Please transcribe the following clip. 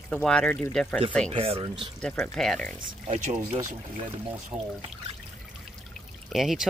The water do different things. Patterns. Different patterns. I chose this one because it had the most holes. Yeah, he chose.